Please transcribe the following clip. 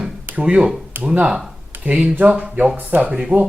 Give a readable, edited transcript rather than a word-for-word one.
교육, 문화, 개인적 역사, 그리고